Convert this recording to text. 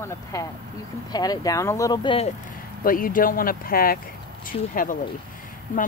Want to pat. You can pat it down a little bit, but you don't want to pack too heavily. My